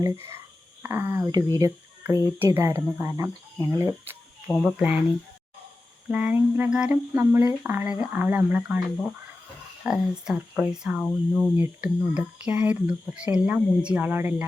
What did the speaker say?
ആ ഒരു video create ചെയ്തായിരുന്നു. കാരണം ഞങ്ങൾ പോകുമ്പോൾ പ്ലാനിങ് പ്രകാരം നമ്മൾ ആൾ നമ്മളെ കാണുമ്പോൾ സർപ്രൈസ് ആവുന്നു, ഞെട്ടുന്നു, ഇതൊക്കെയായിരുന്നു. പക്ഷെ എല്ലാം മൂഞ്ചി, ആളവിടെ.